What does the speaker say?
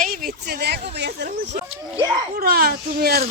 এই বিচ্ছে দেখো। তুমি আর।